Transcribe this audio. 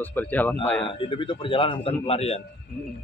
Terus berjalan, Pak ya. Hidup itu perjalanan, bukan pelarian.